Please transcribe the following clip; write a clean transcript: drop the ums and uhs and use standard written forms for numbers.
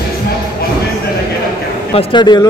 Mustard yellow.